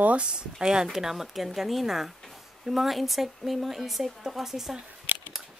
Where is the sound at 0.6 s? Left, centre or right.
Centre.